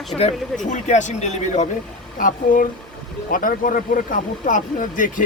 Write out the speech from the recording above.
এটা full cash on delivery হবে। কাপড় অর্ডার করার পরে কাপড়টা আপনারা দেখে।